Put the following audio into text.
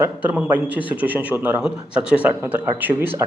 तर मग बाईंगची सिच्युएशन शोधणार आहोत. 760 नंतर 820.